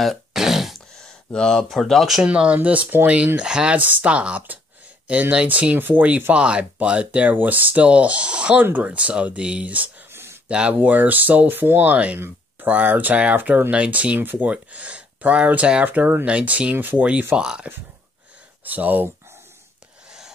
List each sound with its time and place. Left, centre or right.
0.0 s throat clearing: centre
1.3 s speech: centre
2.2 s speech: centre
10.1 s a sound: right
10.5 s speech: centre
16.3 s speech: centre
18.6 s speech: right
20.1 s a sound: centre